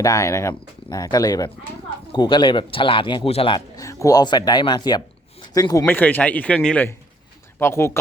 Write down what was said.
ได้นะครับก็เลยแบบ ครูก็เลยแบบฉลาดไงครูฉลาดครูเอาแฟลชไดรฟ์มาเสียบ ซึ่งครูไม่เคยใช้อีกเครื่องนี้เลย พอครู